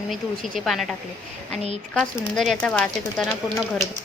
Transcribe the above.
मी तुळशीचे पानं टाकले आणि इतका सुंदर याचा वास येत होता ना पूर्ण घर.